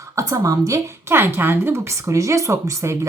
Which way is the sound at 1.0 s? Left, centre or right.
Right.